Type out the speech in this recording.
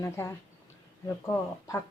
นะคะ แล้วก็พัก